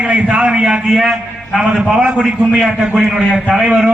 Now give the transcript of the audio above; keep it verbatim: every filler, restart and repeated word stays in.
சாதனையாக்கிய நமது பவளக்குடி கும்மியாட்ட குழுவினுடைய தலைவரும்.